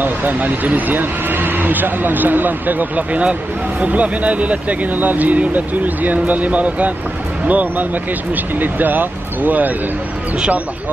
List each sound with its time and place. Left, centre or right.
0.0 s a man's voice: right